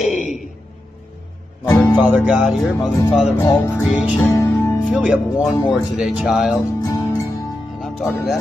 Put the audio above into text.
Mother and Father God here, Mother and Father of all creation. I feel we have one more today, child. And I'm talking to that.